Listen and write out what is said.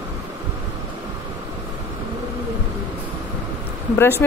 Brush में।